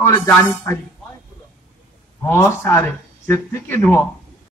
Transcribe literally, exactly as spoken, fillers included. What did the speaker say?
ଜାଣିପାରିବେ। ହଁ ସାରେ, ସେତିକି ନୁହଁ।